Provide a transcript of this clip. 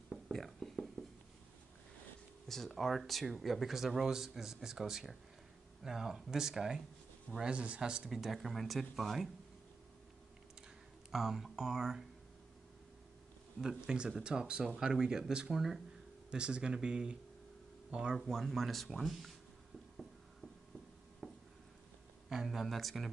Yeah. This is R2, yeah, because the rows goes here. Now this guy, res has to be decremented by R, the things at the top. So how do we get this corner? This is going to be R1 minus 1. And then that's going to